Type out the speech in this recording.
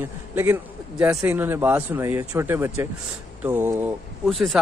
लेकिन जैसे इन्होंने बात सुनाई है छोटे बच्चे, तो उस हिसाब।